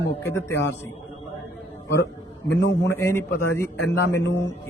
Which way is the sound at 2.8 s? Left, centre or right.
Centre.